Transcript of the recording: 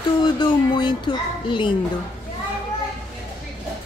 Tudo muito lindo.